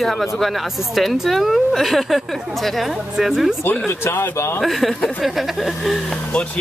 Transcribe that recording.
Hier haben wir sogar eine Assistentin. Sehr süß. Unbezahlbar. Und hier.